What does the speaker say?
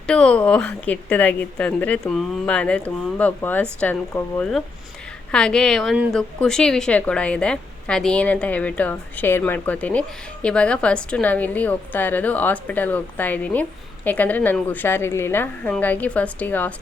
ಕೆಟ್ಟದಾಗಿತ್ತು ಅಂದರೆ ತುಂಬ ಅಂದರೆ ತುಂಬ ವರ್ಸ್ಟ್ ಅಂದ್ಕೋಬೋದು. ಹಾಗೆ ಒಂದು ಖುಷಿ ವಿಷಯ ಕೂಡ ಇದೆ, ಅದೇನಂತ ಹೇಳ್ಬಿಟ್ಟು ಶೇರ್ ಮಾಡ್ಕೋತೀನಿ. ಇವಾಗ ಫಸ್ಟು ನಾವಿಲ್ಲಿ ಹೋಗ್ತಾ ಇರೋದು ಹಾಸ್ಪಿಟಲ್ಗೆ ಹೋಗ್ತಾ ಇದ್ದೀನಿ. ಯಾಕಂದರೆ ನನಗೆ ಹುಷಾರಿರಲಿಲ್ಲ, ಹಾಗಾಗಿ ಫಸ್ಟ್ ಈಗ.